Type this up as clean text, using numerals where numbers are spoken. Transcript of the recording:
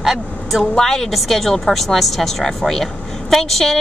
I'm delighted to schedule a personalized test drive for you. Thanks, Shannon.